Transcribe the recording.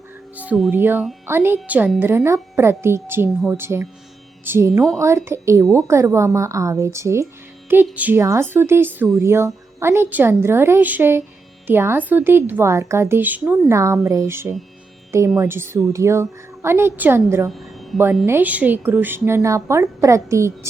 સૂર્ય અને ચંદ્રના પ્રતીક ચિહ્નો છે, જેનો અર્થ એવો કરવામાં આવે છે કે જ્યાં સુધી સૂર્ય અને ચંદ્ર રહેશે ત્યાં સુધી દ્વારકાધીશનું નામ રહેશે. તેમજ સૂર્ય અને ચંદ્ર બંને શ્રી કૃષ્ણના પણ પ્રતીક.